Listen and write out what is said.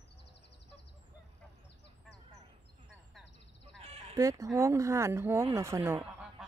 เป็ดฮ้องห่านฮ้องเนาะค่ะเนาะ